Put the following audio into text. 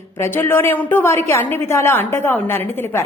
ప్రజల్లోనే ఉంటూ వారికి అన్ని విధాలా అండగా ఉన్నారని తెలిపారు.